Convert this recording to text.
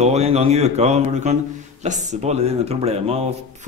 En gang i uka hvor du kan lesse på alle dine problemer og.